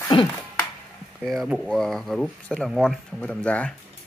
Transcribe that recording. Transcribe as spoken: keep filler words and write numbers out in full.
Cái bộ group rất là ngon trong cái tầm giá.